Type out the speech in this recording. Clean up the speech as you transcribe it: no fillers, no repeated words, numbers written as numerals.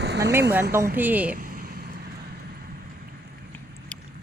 มันไม่เหมือนตรงที่